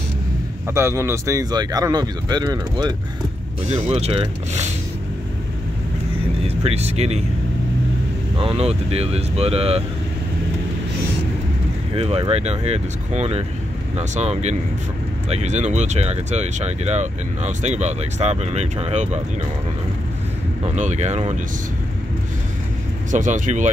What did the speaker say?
I thought it was one of those things, like, I don't know if he's a veteran or what, but he's in a wheelchair. And he's pretty skinny. I don't know what the deal is, but he lived like right down here at this corner, and I saw him getting, like, he was in the wheelchair, and I could tell he was trying to get out, and I was thinking about like stopping and maybe trying to help out, you know, I don't know. I don't know the guy. I don't want to just, sometimes people like